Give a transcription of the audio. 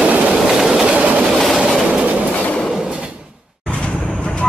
(no speech)